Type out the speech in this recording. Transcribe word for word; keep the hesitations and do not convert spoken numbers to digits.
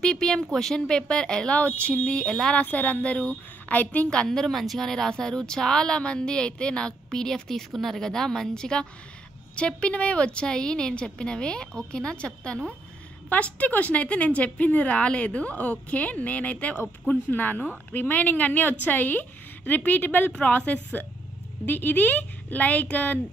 P P M question paper ఎలా వచ్చింది, ఎలా రాశారు అందరూ? I think అందరూ మంచిగానే రాశారు. చాలామంది అయితే నాకు పీడిఎఫ్ తీసుకున్నారు కదా, మంచిగా చెప్పినవే వచ్చాయి, నేను చెప్పినవే. ఓకేనా, చెప్తాను. ఫస్ట్ క్వశ్చన్ అయితే నేను చెప్పింది రాలేదు, ఓకే, నేనైతే ఒప్పుకుంటున్నాను. రిమైనింగ్ అన్నీ వచ్చాయి. Repeatable process the ఇది లైక్.